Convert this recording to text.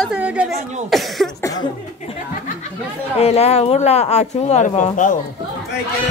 Le hace burla a Sugar, va.